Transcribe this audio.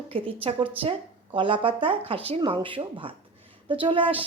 খেতে ইচ্ছা করছে কলা পাতায় খাসির মাংস ভাত। তো চলে।